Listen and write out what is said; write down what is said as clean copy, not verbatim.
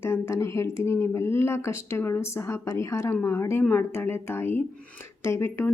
ಅಂತಲೇ ಹೇಳ್ತೀನಿ. ನಿಮ್ಮೆಲ್ಲ ಕಷ್ಟಗಳು ಸಹ ಪರಿಹಾರ ಮಾಡೇ ಮಾಡ್ತಾಳೆ ತಾಯಿ. ದಯವಿಟ್ಟು.